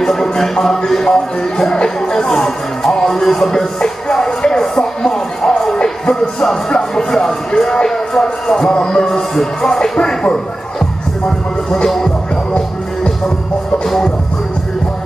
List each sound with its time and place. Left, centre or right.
0.0 s speech: centre
2.9 s music: centre
5.8 s music: left
9.6 s speech: centre
11.2 s a sound: centre
13.8 s music: centre